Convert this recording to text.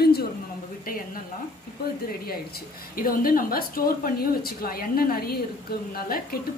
பிரிஞ்சு வரணும் நம்ம விட்ட எண்ணெய்லாம். இப்போ இது ரெடி ஆயிடுச்சு. இதை வந்து நம்ம ஸ்டோர் பண்ணியும் வச்சுக்கலாம். எண்ணெய் நிறைய இருக்கிறதுனால கெட்டு.